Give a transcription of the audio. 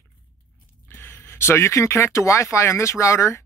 So you can connect to Wi-Fi on this router.